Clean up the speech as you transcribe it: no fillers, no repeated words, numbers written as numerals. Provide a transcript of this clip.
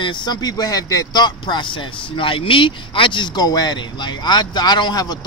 Some people have that thought process. You know, like me, I just go at it. Like, I don't have a